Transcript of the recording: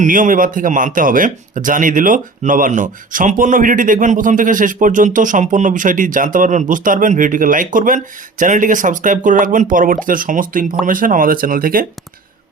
নিয়ম এবার থেকে মানতে হবে, জানিয়ে দিল নবান্ন। সম্পূর্ণ ভিডিওটি দেখবেন প্রথম থেকে শেষ পর্যন্ত, সম্পূর্ণ বিষয়টি জানতে পারবেন, বুঝতে পারবেন। ভিডিওটিকে লাইক করবেন, চ্যানেলটিকে সাবস্ক্রাইব করে রাখবেন। পরবর্তীতে সমস্ত ইনফরমেশন আমাদের চ্যানেল থেকে।